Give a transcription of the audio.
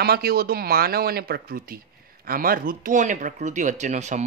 આમાં કેવું હતું? માનવ અને પ્રકૃતિ. આમાં ઋતુ અને પ્રકૃતિ વચ્ચેનો સંબંધ.